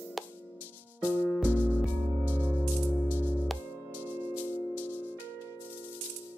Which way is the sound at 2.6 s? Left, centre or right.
Centre.